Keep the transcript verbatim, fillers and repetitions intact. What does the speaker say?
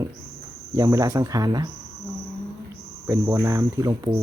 ยังไม่ละสังขารนะ เป็นบ่อน้ำที่หลวงปู่